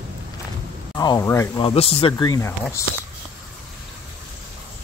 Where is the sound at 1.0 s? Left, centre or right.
Centre.